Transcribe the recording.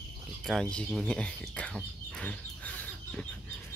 Ki kai jing ni ki kam.